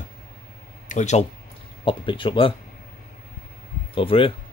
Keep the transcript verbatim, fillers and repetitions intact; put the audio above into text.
which I'll pop a picture up there, over here.